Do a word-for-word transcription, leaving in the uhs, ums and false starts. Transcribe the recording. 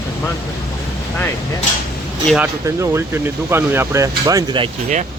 માણસો કાંઈ છે એ હાટું થઈને જો ઉલટીની દુકાનો આપણે બંધ રાખી છે.